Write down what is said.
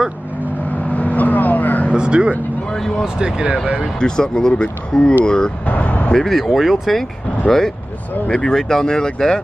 Put it on there. Let's do it. Where you want to stick it at, baby? Do something a little bit cooler. Maybe the oil tank, right? Yes, sir. Maybe right down there like that.